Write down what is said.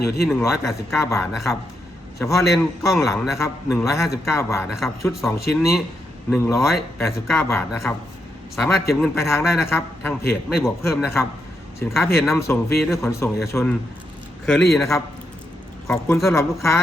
อยู่ที่ 189 บาทนะครับ เฉพาะเลนส์กล้องหลังนะครับ 159 บาทนะครับ ชุด 2 ชิ้นนี้ 189 บาทนะครับ สามารถเก็บเงินปลายทางได้นะครับ ทางเพจไม่บวกเพิ่มนะครับ สินค้าเพจนำส่งฟรีด้วยขนส่งเอกชนเคอรี่นะครับ ขอบคุณสำหรับลูกค้า